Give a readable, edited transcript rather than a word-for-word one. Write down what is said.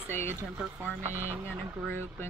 Stage and performing in a group.